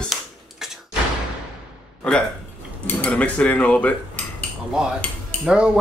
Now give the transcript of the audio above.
Okay, I'm going to mix it in a little bit. A lot. No.